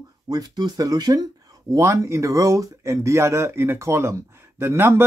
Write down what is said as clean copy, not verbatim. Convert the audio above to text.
with two solutions, one in the rows and the other in a column. The number